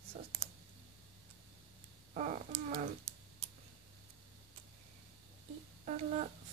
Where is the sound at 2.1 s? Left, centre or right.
Centre.